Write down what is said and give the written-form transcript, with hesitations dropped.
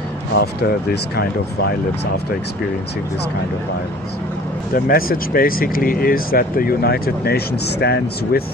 After this kind of violence, after experiencing this kind of violence. The message basically is that the United Nations stands with